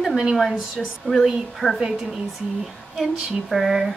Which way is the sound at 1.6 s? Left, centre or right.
Left.